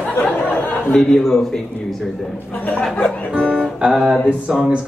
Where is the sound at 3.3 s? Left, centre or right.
Centre.